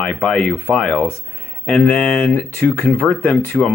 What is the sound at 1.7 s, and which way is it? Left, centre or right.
Speech, left.